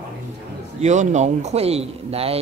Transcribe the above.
由农会来。